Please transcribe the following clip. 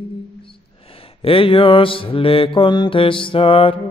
Ellos le contestaron: